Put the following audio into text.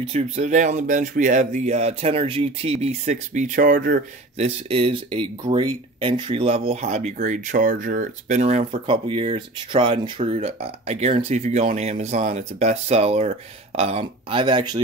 YouTube. So today on the bench we have the Tenergy TB6B charger. This is a great entry-level hobby grade charger. It's been around for a couple years. It's tried and true. I guarantee if you go on Amazon, it's a bestseller. I've actually